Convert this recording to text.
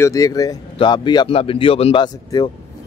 देख रहे हैं तो आप भी अपना वीडियो बनवा सकते हो।